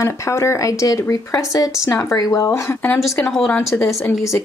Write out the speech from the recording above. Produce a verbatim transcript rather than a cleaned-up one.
Powder, I did repress it, not very well, and I'm just gonna hold on to this and use it.